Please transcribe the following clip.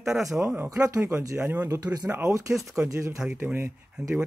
따라서 클라톤이 건지 아니면 노토리어스나 아웃캐스트 건지 좀 다르기 때문에. 근데 이거.